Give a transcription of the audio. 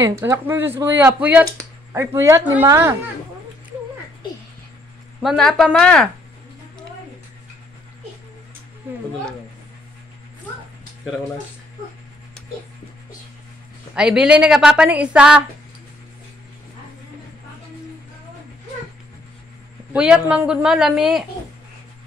Sakto Diyos kuya, puyat. Ay, puyat ni ma. Ma, naa pa ma. Kira ulas. Ay, bili na ka papa ng isa. Puyat manggod ma, lami.